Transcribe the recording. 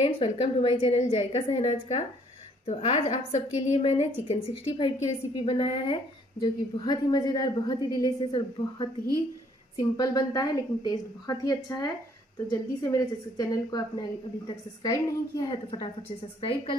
Friends, welcome to my channel Zaika Shahnaz का। तो आज आप सबके लिए मैंने चिकन 65 की रेसिपी बनाया है, जो कि बहुत ही मज़ेदार, बहुत ही डिलीशियस और बहुत ही सिंपल बनता है, लेकिन टेस्ट बहुत ही अच्छा है। तो जल्दी से मेरे चैनल को आपने अभी तक सब्सक्राइब नहीं किया है तो फटाफट से सब्सक्राइब कर।